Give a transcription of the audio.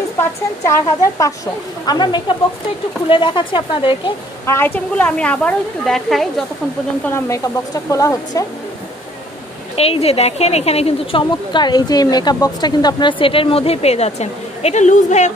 পাচ্ছেন 4500। আমরা মেকআপ বক্সটা একটু খুলে দেখাচ্ছি আপনাদেরকে, আর আইটেমগুলো আমি আবারও একটু দেখাই যতক্ষণ পর্যন্ত না মেকআপ বক্সটা খোলা হচ্ছে। এই যে দেখেন, এখানে কিন্তু চমৎকার এই যে মেকআপ বক্সটা কিন্তু আপনারা সেটের মধ্যেই পেয়ে যাচ্ছেন। এটা লুজ ভাইয়া।